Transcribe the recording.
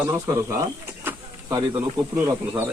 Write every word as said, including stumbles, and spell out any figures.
నమస్కారం sir. Sir ఇతను కొప్పునూరు అతను సార్.